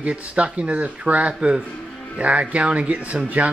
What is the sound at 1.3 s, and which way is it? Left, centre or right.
Speech, centre.